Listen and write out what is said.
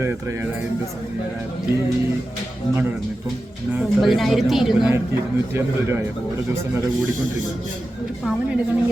എത്ര 7000 രൂപ സംതിങ്, 7000 അങ്ങോട്ട് വരുന്നു. ഇപ്പം 9,200. 9,250 രൂപയായി. അപ്പോൾ ഓരോ ദിവസം വില കൂടിക്കൊണ്ടിരിക്കുന്നു. ഒരു പവൻ എടുക്കണമെങ്കിൽ.